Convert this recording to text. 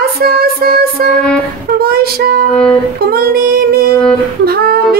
সা সা সা বৈশা কোমল নি নি ভাবে।